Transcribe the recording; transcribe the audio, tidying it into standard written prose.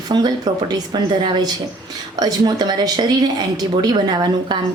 Fungal properties પણ ધરાવે છે. અજમો તમારા શરીરને એન્ટીબોડી બનાવવાનું કામ.